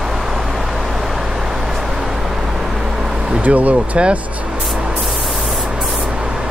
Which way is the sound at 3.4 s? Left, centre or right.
Right.